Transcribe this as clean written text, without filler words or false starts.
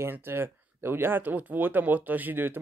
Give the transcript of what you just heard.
De ugye hát ott voltam, ott a zsidőt.